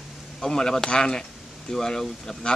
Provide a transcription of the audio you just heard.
เอามารับประทานเนี่ยที่ว่าเรารับประทาน